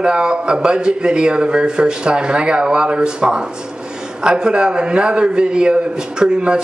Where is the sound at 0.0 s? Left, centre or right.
Right.